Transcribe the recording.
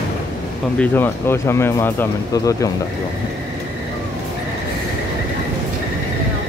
关闭车门，若下面马闸门多多点大希望。